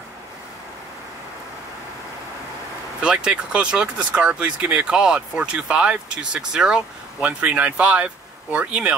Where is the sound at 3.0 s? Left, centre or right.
Centre.